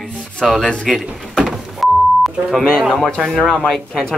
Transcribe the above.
So let's get it. Come in, no more turning around, Mike. Can't turn.